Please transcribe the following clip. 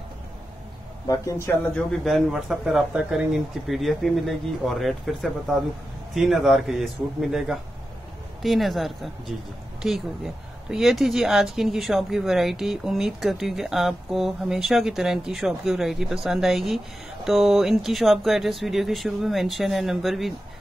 बाकी इंशाल्लाह जो भी बहन व्हाट्सएप पर रब्ता करेंगे इनकी PDF भी मिलेगी। और रेट फिर से बता दूं, 3000 का ये सूट मिलेगा। 3000 का? जी जी, ठीक हो गया। तो ये थी जी आज की इनकी शॉप की वैरायटी। उम्मीद करती हूँ कि आपको हमेशा की तरह इनकी शॉप की वैरायटी पसंद आएगी। तो इनकी शॉप का एड्रेस वीडियो के शुरू में मेंशन है, नंबर भी।